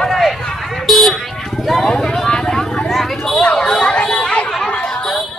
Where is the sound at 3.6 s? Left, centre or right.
Left.